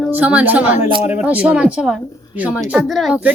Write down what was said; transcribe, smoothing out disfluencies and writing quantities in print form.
সমান সমান। ও, সমান সমান। সমান।